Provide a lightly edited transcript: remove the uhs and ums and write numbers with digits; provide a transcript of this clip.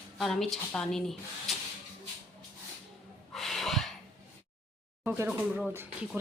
আর আমি ছাতা আনিনি। কীরকম রোদ, কী করে।